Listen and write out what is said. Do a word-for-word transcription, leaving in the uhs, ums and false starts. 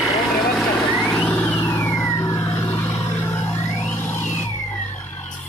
Reverse कर दो।